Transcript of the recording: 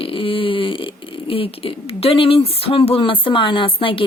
Dönemin son bulması manasına geliyor.